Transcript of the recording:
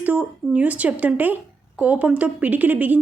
News చెప్తుంటే కోపంతో పిడికిలి బిగించి.